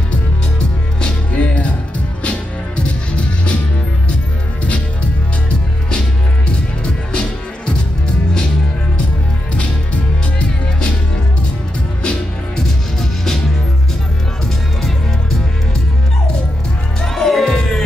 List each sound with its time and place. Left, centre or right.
1.0 s music: left
6.8 s music: left
12.5 s music: centre
14.8 s music: centre
17.0 s music: centre